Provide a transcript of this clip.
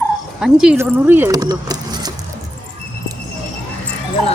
5 kilo நுறிய kilo.